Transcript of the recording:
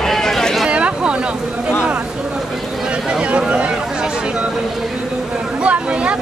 ¿De abajo o no? No, así. Sí. Buah, me voy a